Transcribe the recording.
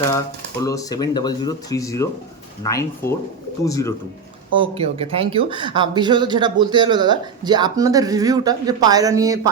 হলো 7003094202। Okay okay, thank you. বিশেষত যেটা বলতে গেলো দাদা, যে আপনাদের রিভিউটা যে পায়রা নিয়ে।